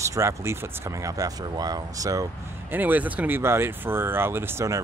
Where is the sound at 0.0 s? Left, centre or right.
Centre.